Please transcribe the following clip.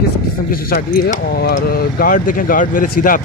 किस किस्म की सोसाइटी है। और गार्ड देखें, गार्ड मेरे सीधा।